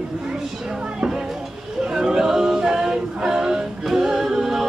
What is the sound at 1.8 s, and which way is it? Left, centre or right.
Singing, centre.